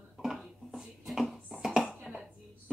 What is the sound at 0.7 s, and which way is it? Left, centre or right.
Hands, centre.